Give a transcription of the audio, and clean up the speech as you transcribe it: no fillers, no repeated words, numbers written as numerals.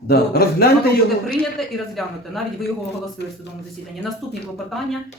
Да. Добре. Воно Розгляньте його. буде прийнято і розглянуто. Навіть ви його оголосили в судовому засіданні. Наступні клопотання.